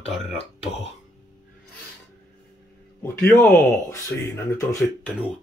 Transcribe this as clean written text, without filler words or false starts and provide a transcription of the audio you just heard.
Tarrat toho. Mut joo, siinä nyt on sitten uutta.